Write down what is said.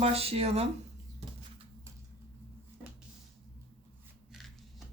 Başlayalım.